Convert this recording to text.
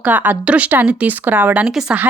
ఒక అదృష్టాన్ని తీసుకురావడానికి సహాయ.